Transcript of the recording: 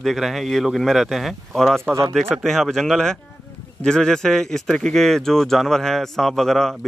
देख रहे हैं ये लोग इनमें रहते हैं और आसपास आप देख सकते हैं यहाँ पे जंगल है, जिस वजह से इस तरीके के जो जानवर हैं, सांप वगैरह।